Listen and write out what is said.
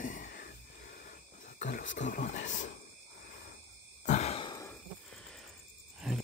Sacar los cabrones.